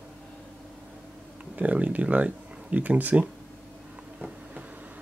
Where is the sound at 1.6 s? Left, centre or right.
Right.